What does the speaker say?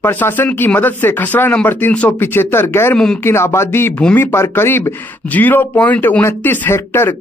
प्रशासन की मदद से खसरा नंबर 375 गैर मुमकिन आबादी भूमि पर करीब 0.29 हेक्टेयर।